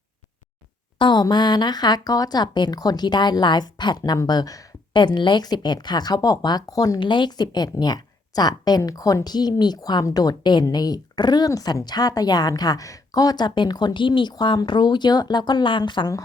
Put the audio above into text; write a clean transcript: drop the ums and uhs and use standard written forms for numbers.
ต่อมานะคะก็จะเป็นคนที่ได้ Life Path Number เป็นเลข 11 ค่ะ เขาบอกว่าคนเลข 11 เนี่ย จะเป็นคนที่มีความโดดเด่นในเรื่องสัญชาตญาณค่ะ ก็จะเป็นคนที่มีความรู้เยอะแล้วก็ลางสัง